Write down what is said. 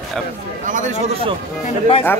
আমাদের সদস্য।